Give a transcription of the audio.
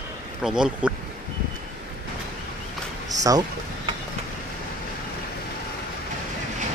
প্ৰবল সোঁত। চাওক।